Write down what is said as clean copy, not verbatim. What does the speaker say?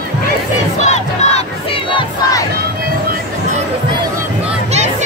This is what democracy looks like. This